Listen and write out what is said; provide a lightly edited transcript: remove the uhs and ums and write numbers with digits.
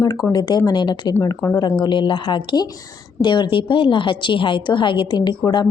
ಮಾಡ್ಕೊಂಡಿದ್ದೆ. ಮನೆಯೆಲ್ಲ ಕ್ಲೀನ್ ಮಾಡಿಕೊಂಡು ರಂಗೋಲಿ ಎಲ್ಲ ಹಾಕಿ ದೇವ್ರ ದೀಪ ಎಲ್ಲ ಹಚ್ಚಿ ಆಯಿತು. ಹಾಗೆ ತಿಂಡಿ ಕೂಡ.